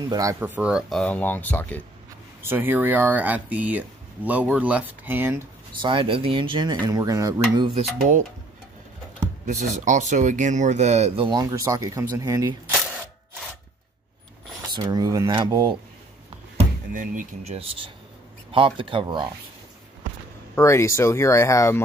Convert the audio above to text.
But I prefer a long socket. So here we are at the lower left hand side of the engine, and we're going to remove this bolt. This is also, again, where the longer socket comes in handy. So removing that bolt, and then we can just pop the cover off. Alrighty, so here I have